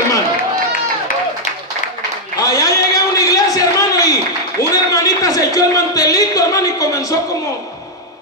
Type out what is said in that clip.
Hermano. Allá llegué a una iglesia, hermano, y una hermanita se echó el mantelito, hermano, y comenzó como.